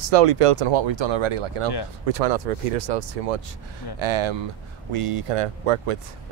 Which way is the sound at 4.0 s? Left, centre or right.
Right.